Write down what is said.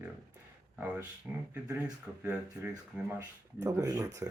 Але ж, ну, під риск, опять риск, нема ж і Та війна це.